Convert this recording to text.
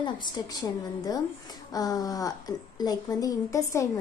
Obstruction வந்து like வந்து intestine.